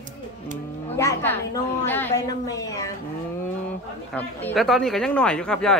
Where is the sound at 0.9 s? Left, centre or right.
Centre.